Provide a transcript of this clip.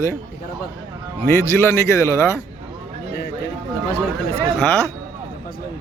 నీ జిల్లా నీకే తెలియదా? ఆ?